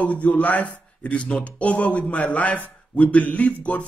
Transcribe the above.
With your life. It is not over with my life. We believe God.